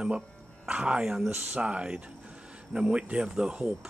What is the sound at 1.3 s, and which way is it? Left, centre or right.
Speech, right.